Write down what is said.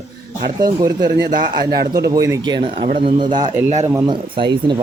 അടുത്തതും കൊരുത്തെറിഞ്ഞ് ദാ അതിന്റെ അടുത്തോട്ട് പോയി നിൽക്കുകയാണ്. അവിടെ നിന്ന് ദാ എല്ലാവരും വന്ന് സൈസിന്.